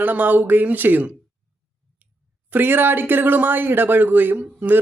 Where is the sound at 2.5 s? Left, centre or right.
Right.